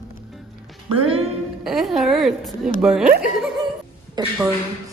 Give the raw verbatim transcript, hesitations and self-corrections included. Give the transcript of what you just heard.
It hurts. It burns. It burns.